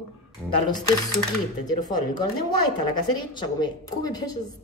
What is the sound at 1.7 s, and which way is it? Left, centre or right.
Speech, left.